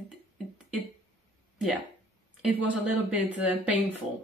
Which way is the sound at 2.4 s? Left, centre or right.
Centre.